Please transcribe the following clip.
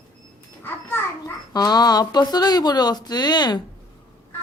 아빠 아니야? 아, 아빠 쓰레기 버려 갔지?